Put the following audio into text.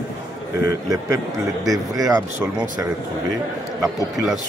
Le peuple devrait absolument se retrouver, la population.